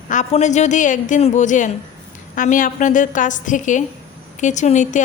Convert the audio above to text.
আপনি যদি একদিন বোঝেন আমি আপনাদের কাছ থেকে কিছু নিতে।